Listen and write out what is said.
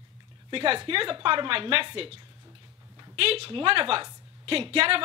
Because here's a part of my message. Each one of us can get